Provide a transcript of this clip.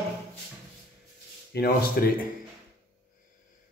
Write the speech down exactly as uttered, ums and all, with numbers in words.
I nostri.